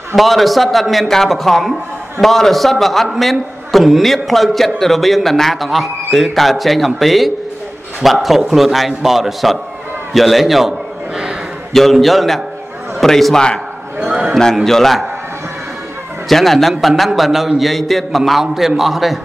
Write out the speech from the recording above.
បរិសុទ្ធអត់មានការបខំ បរិសុទ្ធបើអត់មានគំនាបផ្លូវចិត្តរវាងនរណាទាំងអស់ គឺកើតចេញអំពីវត្ថុខ្លួនឯងបរិសុទ្ធ។ យល់ទេញោម? យល់យល់អ្នកព្រៃស្វាហ្នឹងយល់ហ៎? ចឹងអានឹងប៉ុណ្ណឹង បើនៅនិយាយទៀត1ម៉ោងទៀតមិនអស់ទេ។